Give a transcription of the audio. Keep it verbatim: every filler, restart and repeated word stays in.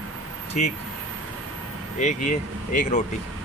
ठीक, एक ये, एक रोटी।